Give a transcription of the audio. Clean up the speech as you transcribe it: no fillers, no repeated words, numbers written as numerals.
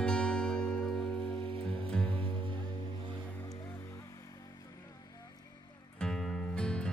(no speech)